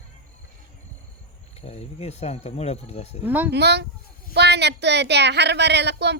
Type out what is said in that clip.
काय बी काय सांगता, मुळ्या फुटत असेल. मग. मग पाण्यात त्या हरभऱ्याला कोंब.